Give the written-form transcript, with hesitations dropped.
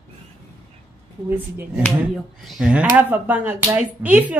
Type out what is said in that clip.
Huwezi jelewa hiyo. I have a banger, guys. If you